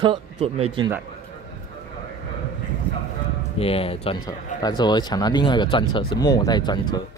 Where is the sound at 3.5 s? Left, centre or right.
Left.